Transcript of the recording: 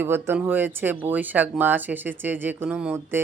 পরিবর্তন হয়েছে, বৈশাখ মাস এসেছে, যে কোনো মুহূর্তে।